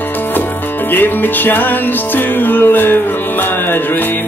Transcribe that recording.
Gave me chance to live my dream.